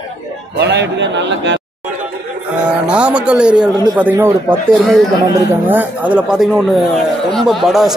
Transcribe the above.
நாமக்கல் ஏரியாவிலேருந்து பார்த்தீங்கன்னா ஒரு 10 எருமைகள் கொண்டாந்துருக்காங்க. அதில் பார்த்தீங்கன்னா ஒன்று ரொம்ப படா.